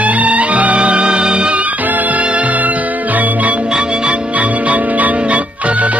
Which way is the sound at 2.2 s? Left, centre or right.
Right.